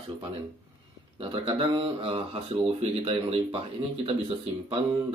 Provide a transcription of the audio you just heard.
Hasil panen. Nah, terkadang hasil Wolffia kita yang melimpah ini kita bisa simpan.